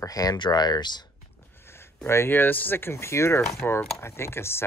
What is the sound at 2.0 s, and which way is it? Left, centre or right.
Speech, left.